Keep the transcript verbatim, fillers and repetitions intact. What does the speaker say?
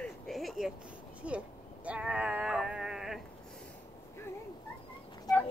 It hit you. It's here. Yeah. Come on in.